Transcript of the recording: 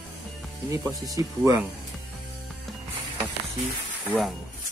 Ini posisi buang. Posisi buang.